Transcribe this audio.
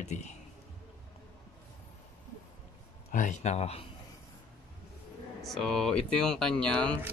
Ay, nako. So, ito yung kanyang